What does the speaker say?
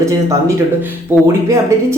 ചെയ്ത് തന്നിട്ടുണ്ട്. ഇപ്പോൾ ഓടിപ്പോയി അപ്ഡേറ്റ്.